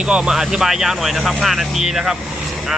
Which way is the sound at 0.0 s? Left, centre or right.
Right.